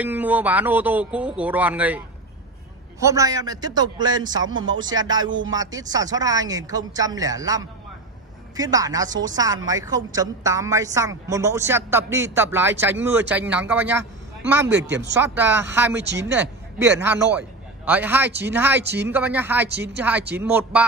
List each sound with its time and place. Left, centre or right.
0.0 s a woman's voice: centre
4.5 s speech: right
4.7 s a woman's voice: centre
16.0 s speech: right
16.3 s a man's voice: centre